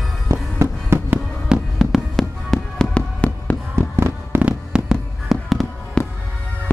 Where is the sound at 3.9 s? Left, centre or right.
Right.